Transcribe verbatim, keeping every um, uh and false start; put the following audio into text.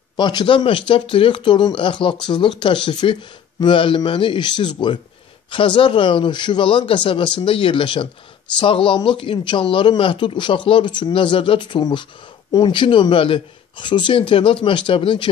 Bakıda məktəb direktorunun əxlaqsızlıq təklifi müəlliməni işsiz qoyub. Xəzər rayonu Şüvəlan qəsəbəsində yerləşən sağlamlıq imkanları məhdud uşaqlar üçün nəzərdə tutulmuş on iki nömrəli xüsusi internat məktəbinin.